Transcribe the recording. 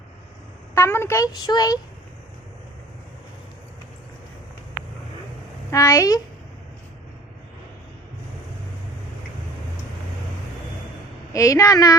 తమ్మునికై shoe ఎయ్. ఎయ్ ఎయ్ నాన్న.